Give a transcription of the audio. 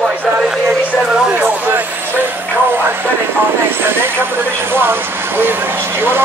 That is the 87 on Colton. Smith, Cole and Bennett are next, and then come the Division 1s with Stuart.